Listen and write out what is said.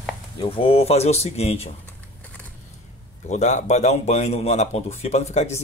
Eu vou fazer o seguinte, ó. Eu vou dar um banho na ponta do fio para não ficar